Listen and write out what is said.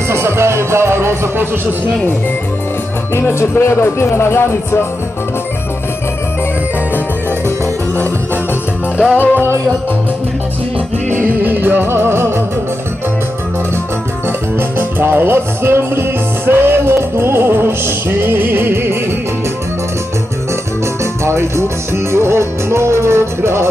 Sa Бяла роза, после ще сменим. Иначе трябва да отиде на Яница. Дала я ти Дала съм ли село души, хайдуци отново.